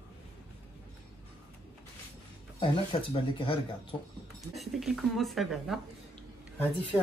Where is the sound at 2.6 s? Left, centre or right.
Centre.